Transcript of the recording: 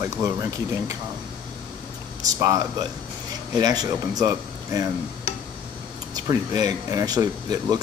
Like little rinky-dink spot, but it actually opens up and it's pretty big, and actually it looks.